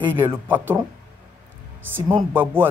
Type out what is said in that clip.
Et il est le patron. Simone Gbagbo a